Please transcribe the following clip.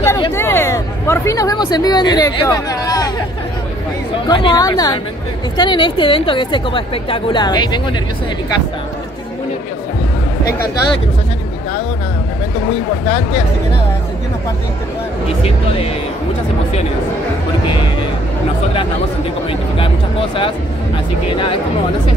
Están ustedes? Por fin nos vemos en vivo en directo. ¿Cómo andan? Están en este evento que es como espectacular. Ey, vengo nerviosa de mi casa. Estoy muy nerviosa. Encantada de que nos hayan invitado, nada, un evento muy importante, así que nada, sentirnos parte de este lugar. Y siento de muchas emociones, porque nosotras nos vamos a sentir como identificadas en muchas cosas, así que nada, es como, no sé,